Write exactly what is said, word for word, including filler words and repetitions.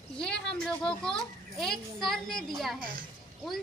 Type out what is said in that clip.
ये हम लोगों को एक सर ने दिया है। उन।